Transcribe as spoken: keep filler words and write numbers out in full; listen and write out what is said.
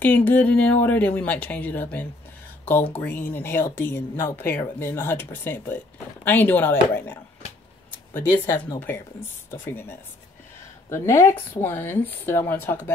Skin good and in order, then we might change it up and go green and healthy and no paraben, a hundred percent. But I ain't doing all that right now. But this has no parabens, the Freeman mask. The next ones that I wanna talk about.